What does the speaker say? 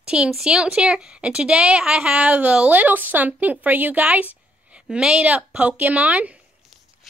Team Seals here, and today I have a little something for you guys. Made up Pokemon.